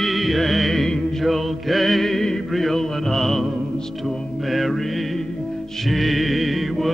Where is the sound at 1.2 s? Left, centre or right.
Centre.